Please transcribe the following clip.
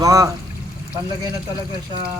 Mga Panlagay na talaga sa.